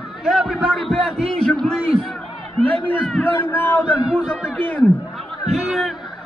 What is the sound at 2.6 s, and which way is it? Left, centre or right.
Speech, centre.